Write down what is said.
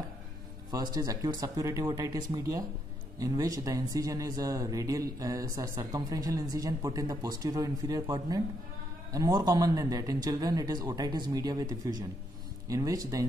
First is acute suppurative otitis media, in which the incision is a radial circumferential incision put in the posterior inferior quadrant, and more common than that in children it is otitis media with effusion, in which the